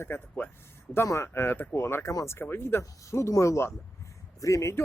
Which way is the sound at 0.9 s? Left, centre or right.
Left.